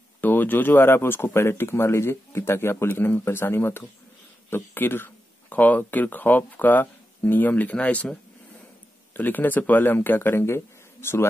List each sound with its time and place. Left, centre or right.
0.2 s speech: left